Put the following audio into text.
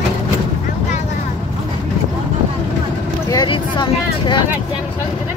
Here is Samiksha.